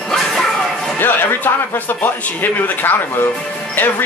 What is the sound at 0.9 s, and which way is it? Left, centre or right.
A man's voice, left.